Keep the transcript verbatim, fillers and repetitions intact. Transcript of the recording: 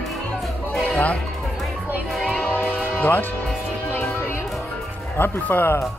Huh? What? It's too plain for you? I prefer.